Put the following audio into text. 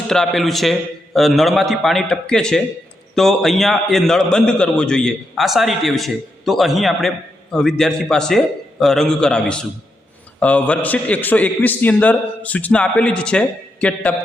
ચિત્ર આપેલું છે, નળમાંથી પાણી ટપકે છે, તો અહીંયા એ નળ બંધ કરવો જોઈએ, આ સારી ટેવ છે. તો અહીં આપણે વિદ્યાર્થી પાસે રંગ કરાવીશું. વર્કશીટ 121ની અંદર સૂચના આપેલી જ છે કે.